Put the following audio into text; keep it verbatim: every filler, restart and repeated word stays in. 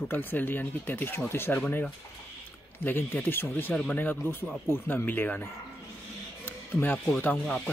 Total salary यानी कि तैंतीस चौंतीस हज़ार बनेगा। लेकिन तैंतीस चौंतीस हज़ार बनेगा तो दोस्तों आपको उतना मिलेगा नहीं। तो मैं आपको बताऊंगा आपका।